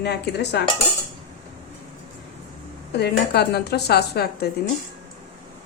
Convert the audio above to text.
ಎಣ್ಣೆ ಹಾಕಿದರೆ ಸಾಕು. ಅದು ಎಣ್ಣೆ ಕಾದ ನಂತರ ಸಾಸಿವೆ ಹಾಕ್ತಾಯಿದ್ದೀನಿ.